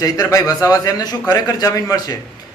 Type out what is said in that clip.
ચૈતરભાઈ વસાવા છે એમને શું ખરેખર જામીન મળશે?